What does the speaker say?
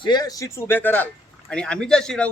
जे शीट्स उभ्या कराल आणि आम्ही ज्या शीट.